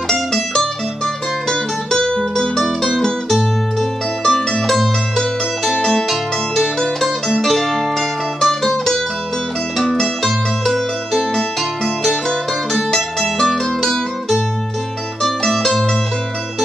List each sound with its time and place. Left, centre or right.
0.1 s music: centre
4.2 s music: centre
9.8 s music: centre
15.2 s mandolin: centre